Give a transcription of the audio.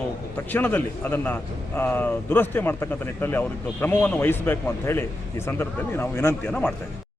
ತಕ್ಷಣದಲ್ಲಿ ಅದನ್ನು ದುರಸ್ತಿ ಮಾಡ್ತಕ್ಕಂಥ ನಿಟ್ಟಿನಲ್ಲಿ ಅವರಿದ್ದು ಕ್ರಮವನ್ನು ವಹಿಸಬೇಕು ಅಂತ ಹೇಳಿ ಈ ಸಂದರ್ಭದಲ್ಲಿ ನಾವು ವಿನಂತಿಯನ್ನು ಮಾಡ್ತಾ ಇದ್ದೀವಿ.